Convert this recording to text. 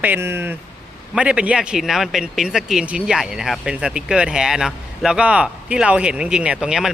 เป็น ไม่ได้เป็นแยกชิ้นนะ มันเป็น print screen ชิ้นใหญ่นะครับ เป็นสติกเกอร์แท้เนาะแล้วก็ที่เราเห็นจริงๆเนี่ยตรงเนี้ยมัน